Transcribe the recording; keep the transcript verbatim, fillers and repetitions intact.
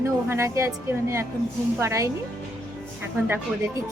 ওহানাকে আজকে মানে এখন ঘুম পাড়ায়নি। এখন দেখো ওদেরকে।